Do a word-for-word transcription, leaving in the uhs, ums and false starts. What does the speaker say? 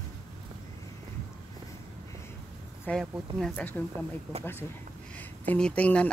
Kaya po tinataas ko yung kamay ko kasi tinitingnan.